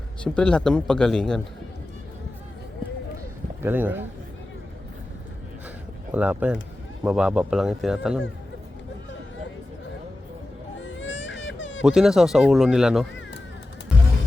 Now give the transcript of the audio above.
Siyempre lahat naman pagalingan. Galing ah. Wala pa yan. Mababa pa lang yung tinatalon. Buti na sa ulo nila, no?